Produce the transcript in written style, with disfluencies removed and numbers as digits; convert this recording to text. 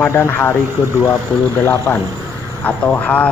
Ramadan hari ke-28 atau H-